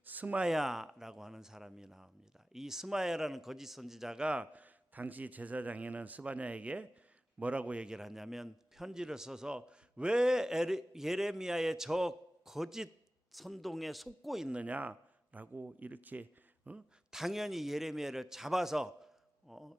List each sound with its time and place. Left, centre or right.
0.0 s a sound: right
0.4 s a man's voice: centre
4.2 s speech: right
4.5 s a man's voice: right
7.9 s a man's voice: centre
14.5 s a man's voice: right
17.1 s a man's voice: centre